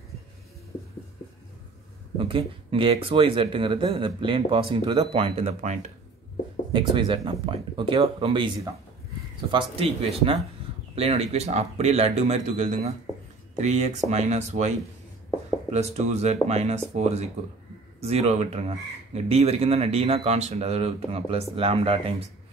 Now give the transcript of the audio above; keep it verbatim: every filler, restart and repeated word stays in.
Okay, இங்கே X Y ஜெட்டுங்கிறது இந்த plane passing through the point. இந்த point X Y ஜெட்னா point. ஓகேவா? ரொம்ப ஈஸி தான். ஸோ ஃபஸ்ட்டு ஈக்குவேஷனை, பிளேனோட ஈக்குவேஷன் அப்படியே லட்டு மாதிரி தூக்கி எழுதுங்க. Three x minus y plus two z minus four is equal zero விட்டுருங்க. இங்கே டி வரைக்கும் தானே, டினா கான்ஸ்டன்ட், அதோட விட்டுருங்க. Plus lambda times.